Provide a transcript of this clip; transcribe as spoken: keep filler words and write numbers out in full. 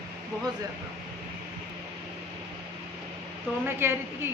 बहुत ज़्यादा। तो मैं कह रही थी कि।